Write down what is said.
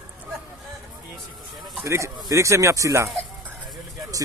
Ρίξε μια ψηλά.